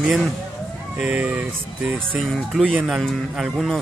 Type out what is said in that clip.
También se incluyen algunos.